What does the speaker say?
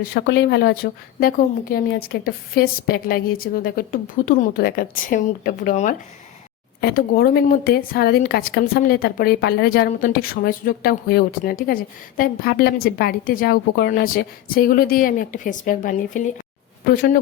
সকলেই ভালো আছো। দেখো মুখে আমি আজকে একটা ফেস প্যাক লাগিয়েছি, তো দেখো একটু ভুতুর মতো দেখাচ্ছে মুখটা পুরো আমার। এত গরমের মধ্যে সারাদিন কাজকাম সামলে তারপরে এই পার্লারে যাওয়ার মতন ঠিক সময় সুযোগটা হয়ে ওঠে না, ঠিক আছে? তাই ভাবলাম যে বাড়িতে যা উপকরণ আছে সেইগুলো দিয়ে আমি একটা ফেস প্যাক বানিয়ে ফেলি। প্রচণ্ড।